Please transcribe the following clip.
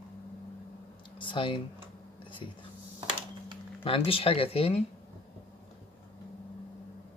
Sine theta. ما عنديش حاجة تاني.